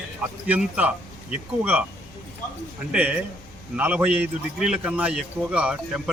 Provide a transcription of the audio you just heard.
అత్యంత ఎక్కువగా అంటే 45 డిగ్రీల కన్నా ఎక్కువగా.